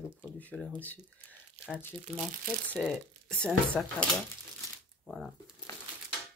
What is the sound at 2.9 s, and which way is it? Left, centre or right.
Speech, centre.